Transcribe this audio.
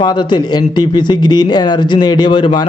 പാദത്തിൽ NTPC green energy നേടിയ വരുമാനം.